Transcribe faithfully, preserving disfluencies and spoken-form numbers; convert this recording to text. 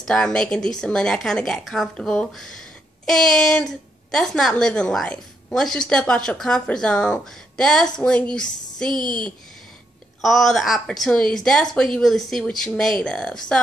Start making decent money. I kinda got comfortable. And that's not living life. Once you step out your comfort zone, that's when you see all the opportunities. That's where you really see what you're made of. So.